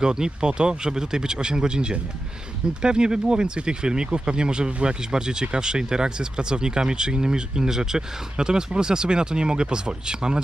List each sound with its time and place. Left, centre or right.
0.0 s speech: centre